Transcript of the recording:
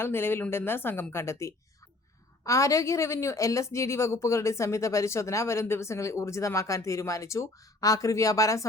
നിലവിലുണ്ടെന്ന് സംഘം കണ്ടെത്തി. ആരോഗ്യ, റവന്യൂ, LSGD വകുപ്പുകളുടെ സംയുക്ത പരിശോധന വരും ദിവസങ്ങളിൽ ഊർജിതമാക്കാൻ തീരുമാനിച്ചു. ആക്രി വ്യാപാരം.